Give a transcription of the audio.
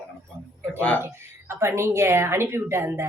நினைப்பாங்க. ஓகேவா? அப்ப நீங்க அனுப்பிவிட்ட அந்த